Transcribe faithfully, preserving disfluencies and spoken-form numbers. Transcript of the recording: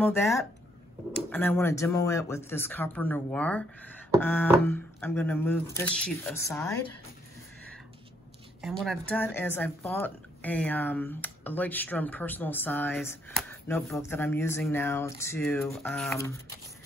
That, and I want to demo it with this Copper Noir. Um, I'm going to move this sheet aside. And what I've done is I've bought a, um, a Leuchtturm personal size notebook that I'm using now to um,